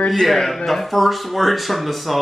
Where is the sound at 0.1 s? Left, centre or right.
Centre.